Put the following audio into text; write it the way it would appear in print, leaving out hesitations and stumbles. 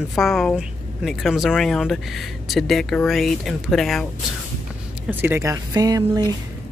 Fall when it comes around to decorate and put out. You see they got family.